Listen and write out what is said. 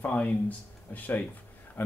Find a shape.